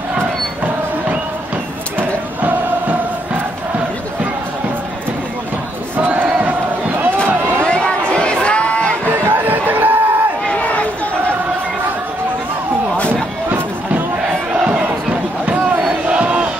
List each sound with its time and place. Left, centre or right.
2.0 s crowd: right
5.9 s crowd: right
7.6 s a sound: left
9.2 s a sound: right
10.5 s run: left
16.1 s crowd: right